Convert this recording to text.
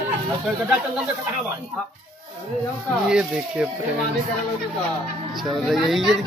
ये देखिए फ्रेंड्स चल रही है ये।